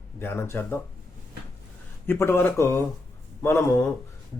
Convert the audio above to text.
ధ్యానం చేద్దాం. ఇప్పటి వరకు మనము